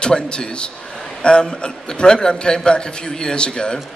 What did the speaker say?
20s. The programme came back a few years ago.